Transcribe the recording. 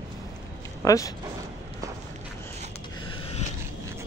Was?